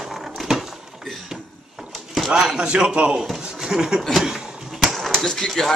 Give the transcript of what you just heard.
Right, that's your bowl. Just keep your